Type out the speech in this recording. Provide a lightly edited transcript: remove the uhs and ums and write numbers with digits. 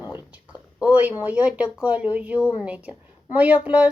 Мультика. Ой, моя така розумниця, моя.